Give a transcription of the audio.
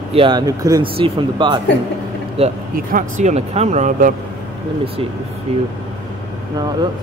Yeah, and you couldn't see from the back. And you can't see on the camera, but let me see if you... No, I don't.